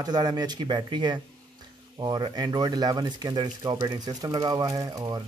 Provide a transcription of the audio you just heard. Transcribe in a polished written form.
5000 mAh की battery है और एंड्रॉयड 11 इसके अंदर इसका ऑपरेटिंग सिस्टम लगा हुआ है। और।